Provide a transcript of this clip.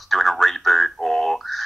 doing a reboot or